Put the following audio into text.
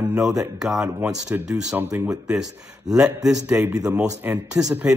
Know that God wants to do something with this. Let this day be the most anticipated.